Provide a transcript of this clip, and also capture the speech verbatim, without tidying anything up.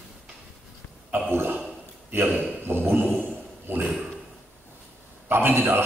Akulah yang membunuh Munir. Tapi tidaklah.